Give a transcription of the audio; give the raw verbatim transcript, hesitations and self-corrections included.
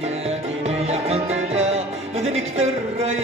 يا حملة ذنك.